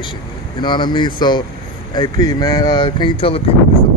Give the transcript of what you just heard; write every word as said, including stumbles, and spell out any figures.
You know what I mean? So, A P, man, uh, can you tell the people just a